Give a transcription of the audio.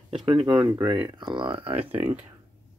It's been going great a lot, I think.